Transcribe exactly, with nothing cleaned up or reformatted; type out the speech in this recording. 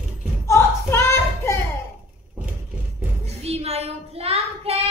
Otwarte! Drzwi mają klamkę.